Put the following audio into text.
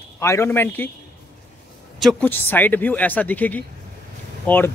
Iron man की, जो कुछ साइड व्यू ऐसा दिखेगी। और।